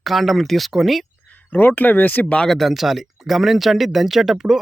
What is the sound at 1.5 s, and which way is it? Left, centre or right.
Speech, left.